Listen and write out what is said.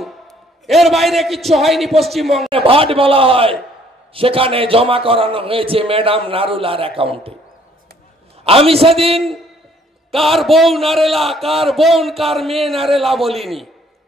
এর বাইরে কিচ্ছু হয়নি পশ্চিমবঙ্গে। ভাট বলা হয়, সেখানে জমা করানো হয়েছে ম্যাডাম নারুলার অ্যাকাউন্টে। আমি সেদিন কার বউ নারেলা, কার বোন, কার মেয়ে নারেলা বলিনি।